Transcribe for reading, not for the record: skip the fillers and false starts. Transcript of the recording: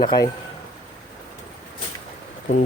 Lakay.